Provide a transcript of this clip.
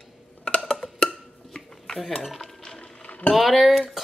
Okay. Water,